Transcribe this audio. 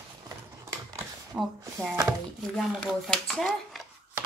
Ok, vediamo cosa c'è.